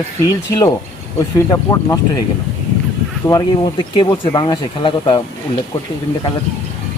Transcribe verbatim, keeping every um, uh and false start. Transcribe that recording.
Field ছিল, ওই ফিল্ডটা পুরো নষ্ট হয়ে গেল। তোমার কি মধ্যে কে বলছে বাংলাদেশে খেলার কথা উল্লেখ করতে? তুমি কাজে।